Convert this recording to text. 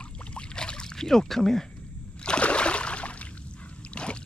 If you don't come here.